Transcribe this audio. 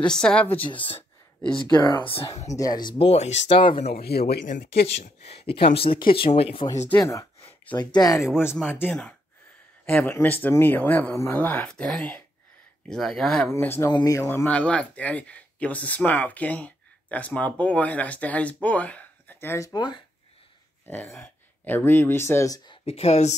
The savages, these girls. Daddy's boy, he's starving over here waiting in the kitchen. He comes to the kitchen waiting for his dinner. He's like, Daddy, where's my dinner? I haven't missed a meal ever in my life, Daddy. He's like, I haven't missed no meal in my life, Daddy. Give us a smile, King. That's my boy. That's Daddy's boy. Daddy's boy. And Riri says, because